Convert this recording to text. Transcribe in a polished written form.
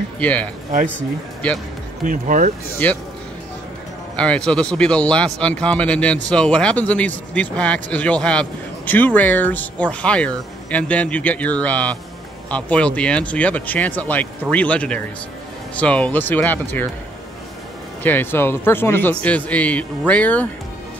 Yeah. I see. Yep. Queen of Hearts. Yep. All right, so this will be the last uncommon, and then so what happens in these packs is you'll have two rares or higher, and then you get your foil at the end. So you have a chance at like three legendaries. So let's see what happens here. Okay, so the first one is a rare.